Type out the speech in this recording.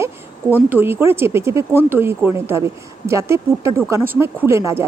কোণ তৈরি করে চেপে চেপে কোণ তৈরি করে নিতে হবে, যাতে পুরটা ঢোকানোর সময় খুলে না যায়।